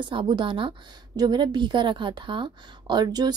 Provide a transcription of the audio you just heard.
साबूदाना जो मेरा भीगा रखा था और जो।